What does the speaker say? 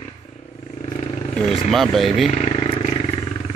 Here's my baby.